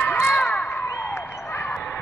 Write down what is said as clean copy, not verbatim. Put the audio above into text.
Yeah!